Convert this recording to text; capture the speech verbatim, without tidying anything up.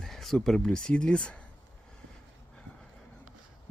Super Blue Seedless.